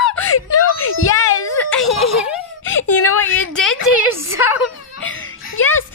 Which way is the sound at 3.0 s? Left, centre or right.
Left.